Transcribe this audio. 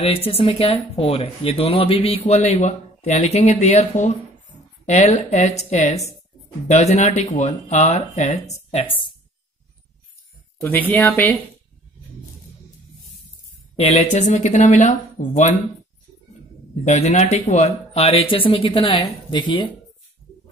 RHS में क्या है, 4 है। ये दोनों अभी भी इक्वल नहीं हुआ, तो यहाँ लिखेंगे therefore LHS does not equal RHS। तो देखिए यहाँ पे LHS में कितना मिला, 1 does not equal RHS में कितना है, देखिए।